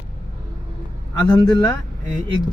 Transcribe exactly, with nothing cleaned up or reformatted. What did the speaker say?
আলহামদুলিল্লাহ।